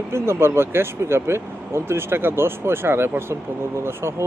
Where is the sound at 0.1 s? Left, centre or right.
Right.